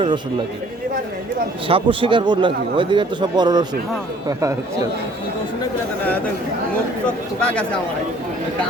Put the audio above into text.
রসুন নাকি সাপুর শিকারপুর নাকি? ওইদিকে তো সব বড় রসুন। আচ্ছা।